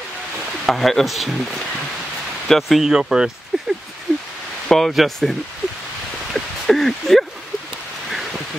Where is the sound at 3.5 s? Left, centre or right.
Centre.